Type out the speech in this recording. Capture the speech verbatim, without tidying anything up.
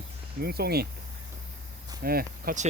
눈송이. 네, 같이.